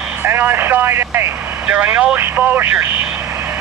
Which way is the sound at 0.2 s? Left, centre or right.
Right.